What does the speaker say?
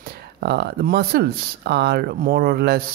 The muscles are more or less